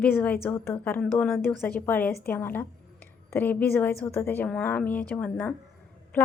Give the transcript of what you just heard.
भिजवायचं होतं, कारण 2च दिवसाची पाळी असते आम्हाला. तर हे भिजवायचं होतं, त्याच्यामुळं आम्ही याच्यामधनं.